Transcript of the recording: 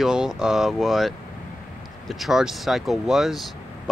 Of what the charge cycle was.